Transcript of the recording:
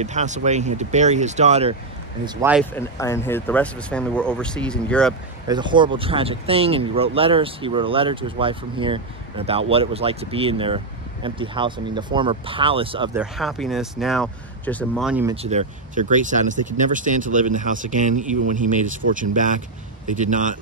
Passed away, and he had to bury his daughter, and his wife and the rest of his family were overseas in Europe. It was a horrible, tragic thing, and he wrote letters. He wrote a letter to his wife from here and about what it was like to be in their empty house. I mean, the former palace of their happiness, now just a monument to their great sadness. They could never stand to live in the house again, even when he made his fortune back. They did not.